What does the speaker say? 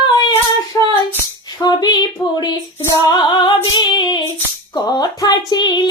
আশায় সবই পড়ে রবে। কথা ছিল।